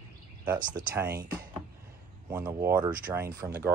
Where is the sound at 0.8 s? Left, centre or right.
Right.